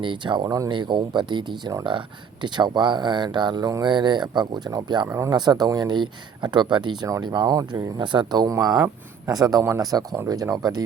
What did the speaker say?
နေကြပါတော့နေကုန်းပတ်တီးဒီကျွန်တော်ဒါ16ပါ။အဲဒါလွန်ခဲ့တဲ့အပတ်ကိုကျွန်တော်ပြမယ်နော်23ရက်နေ့အတွက်ပတ်တီးကျွန်တော်ဒီမှာဒီ23မှာ23မှာ29တွင်ကျွန်တော်ပတ်တီး။